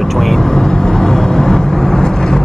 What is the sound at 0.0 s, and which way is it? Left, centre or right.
Vehicle, centre.